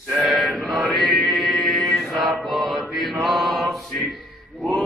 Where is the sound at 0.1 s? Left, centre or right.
Centre.